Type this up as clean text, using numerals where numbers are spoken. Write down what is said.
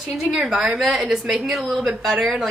Changing your environment and just making it a little bit better and